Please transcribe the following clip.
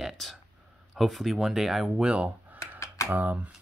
Yet. Hopefully one day I will.